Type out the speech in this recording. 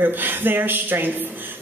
Their strength.